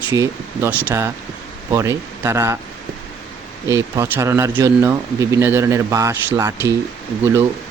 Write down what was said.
10টা পরে তারা এই প্রচারণার জন্য বিভিন্ন ধরনের বাঁশ, লাঠিগুলো।